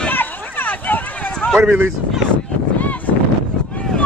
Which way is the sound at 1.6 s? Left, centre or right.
Right.